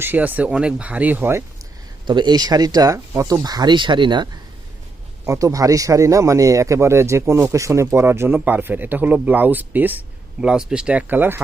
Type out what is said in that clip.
আছে, অনেক ভারী হয়, তবে এই শাড়িটা অত ভারী শাড়ি না, অত ভারী শাড়ি না, মানে একেবারে যে কোনো ওকেশনে পরার জন্য পারফেক্ট। এটা হলো blouse piece, blouse পিসটা এক কালার।